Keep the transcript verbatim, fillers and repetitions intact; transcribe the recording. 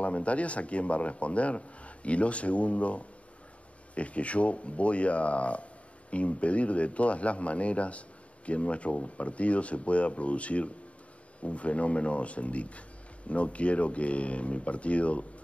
Parlamentarias a quién va a responder. Y lo segundo es que yo voy a impedir de todas las maneras que en nuestro partido se pueda producir un fenómeno Sendic. No quiero que mi partido